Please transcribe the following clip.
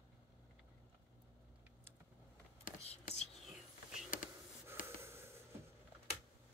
She's huge.